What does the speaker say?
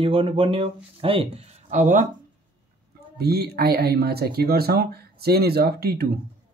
यो गर्नुपर्ने हो है। अब भिआइआईमा चाहिँ के गर्छौँ? Chainage of T2।